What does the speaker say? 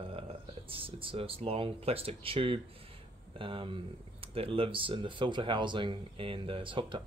It's a long plastic tube that lives in the filter housing and is hooked up